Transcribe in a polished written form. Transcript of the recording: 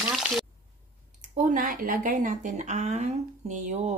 Una, ilagay natin ang niyog.